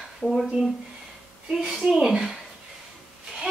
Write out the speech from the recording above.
14, 15.